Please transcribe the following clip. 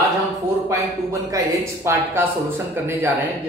आज हम 4.21 का एच पार्ट का सॉल्यूशन करने जा रहे हैं।